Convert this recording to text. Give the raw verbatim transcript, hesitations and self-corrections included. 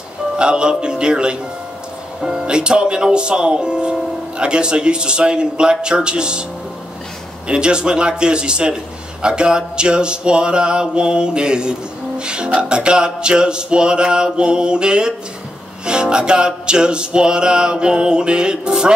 I loved him dearly. He taught me an old song I guess they used to sing in black churches. And it just went like this. He said, I got just what I wanted. I got just what I wanted. I got just what I wanted from.